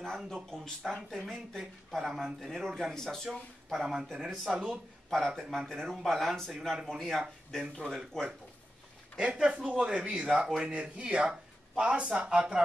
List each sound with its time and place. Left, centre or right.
0.0 s speech: centre
3.3 s speech: centre
5.1 s speech: centre
9.3 s speech: centre